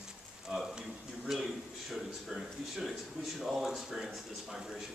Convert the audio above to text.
You really should experience, we should all experience this migration.